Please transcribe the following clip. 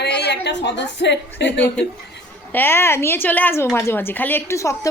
এই একটা সদস্য। হ্যাঁ, নিয়ে চলে আসবো মাঝে মাঝে, খালি একটু শক্ত।